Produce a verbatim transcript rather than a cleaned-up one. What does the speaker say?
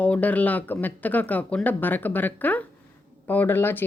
పౌడర్లా మెత్తగా కాకుండా బరక బరక పౌడర్లా.